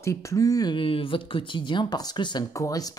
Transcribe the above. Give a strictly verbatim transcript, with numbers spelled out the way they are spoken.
Plus euh, votre quotidien parce que ça ne correspond